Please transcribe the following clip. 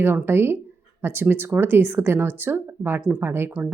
ఉంటాయి. పచ్చిమిర్చి కూడా తీసుకు తినవచ్చు, వాటిని పడేయకుండా.